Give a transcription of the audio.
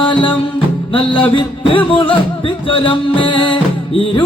നല്ല വിത്ത് മുളപ്പിച്ചൊരമ്മേ.